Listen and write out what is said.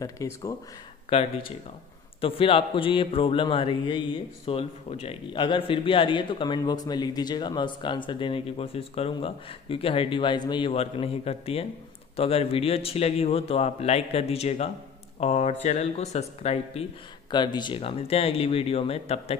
करके इसको कर दीजिएगा, तो फिर आपको जो ये प्रॉब्लम आ रही है ये सॉल्व हो जाएगी। अगर फिर भी आ रही है तो कमेंट बॉक्स में लिख दीजिएगा, मैं उसका आंसर देने की कोशिश करूंगा, क्योंकि हर डिवाइस में ये वर्क नहीं करती है। तो अगर वीडियो अच्छी लगी हो तो आप लाइक कर दीजिएगा और चैनल को सब्सक्राइब भी कर दीजिएगा। मिलते हैं अगली वीडियो में, तब तक।